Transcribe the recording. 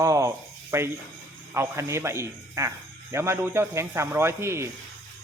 ก็ไป เอาคันนี้มาอีกอ่ะเดี๋ยวมาดูเจ้าแทง300ที่